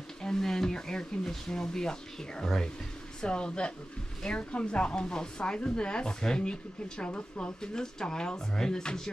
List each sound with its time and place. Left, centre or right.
0.2 s a woman's voice: centre